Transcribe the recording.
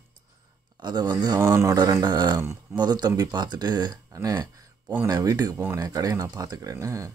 அதை வந்து அவனோட மொதல் தம்பி பார்த்துட்டு, அண்ணே போங்கண்ணே, வீட்டுக்கு போங்கண்ணே, கடையை நான் பார்த்துக்கிறேன்னு.